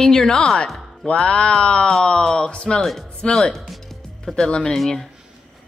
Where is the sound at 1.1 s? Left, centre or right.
Left.